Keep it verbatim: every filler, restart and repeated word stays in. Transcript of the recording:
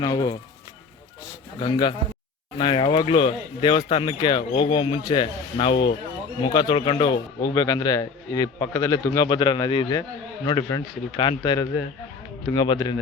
ನಾವು ಗಂಗಾ ನಾವು ಯಾವಾಗಲೂ ದೇವಸ್ಥಾನಕ್ಕೆ ಹೋಗುವ ಮುಂಚೆ ನಾವು ಮುಖ ತೊಳ್ಕೊಂಡು ಹೋಗ್ಬೇಕಂದ್ರೆ ಇಲ್ಲಿ ಪಕ್ಕದಲ್ಲಿ ತುಂಗಭದ್ರಾ ನದಿ ಇದೆ ನೋಡಿ ಫ್ರೆಂಡ್ಸ್. ಇಲ್ಲಿ ಕಾಣ್ತಾ ಇರೋದೇ ತುಂಗಭದ್ರಾ ನದಿ.